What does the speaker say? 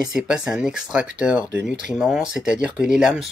C'est pas, c'est un extracteur de nutriments, c'est-à-dire que les lames